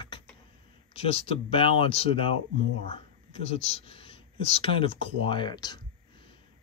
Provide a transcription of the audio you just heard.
Just to balance it out more, because it's kind of quiet.